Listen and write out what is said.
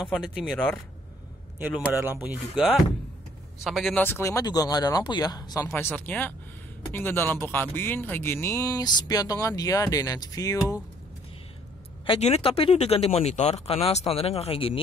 Vanity mirror. Ya belum ada lampunya juga. Sampai generasi kelima juga nggak ada lampu ya. Sun visornya. Ini nggak ada lampu kabin kayak gini. Spion tengah dia day night view. Head unit tapi dia udah ganti monitor karena standarnya nggak kayak gini.